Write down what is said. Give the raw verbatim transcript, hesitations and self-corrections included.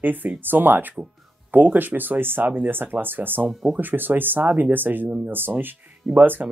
Efeito somático. Poucas pessoas sabem dessa classificação, poucas pessoas sabem dessas denominações e basicamente